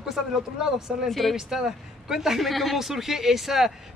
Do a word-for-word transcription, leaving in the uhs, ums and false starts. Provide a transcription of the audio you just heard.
Estar del otro lado, ser la entrevistada. Cuéntame cómo surge esa